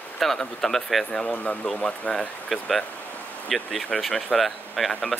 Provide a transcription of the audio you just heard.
Tegnap nem tudtam befejezni a mondandómat, mert közben jött egy ismerősöm, és vele megálltam.